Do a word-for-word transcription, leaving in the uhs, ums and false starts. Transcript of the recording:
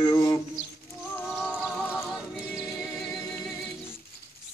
Амінь.